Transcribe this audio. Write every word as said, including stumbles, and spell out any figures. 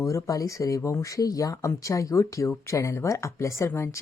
रुपाली सूर्यवंशी या आमच्या यूट्यूब चॅनलवर आपल्या सर्वांचे.